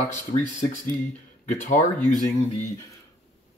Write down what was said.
360 guitar using the